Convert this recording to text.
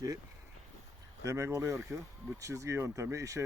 Demek oluyor ki bu çizgi yöntemi işe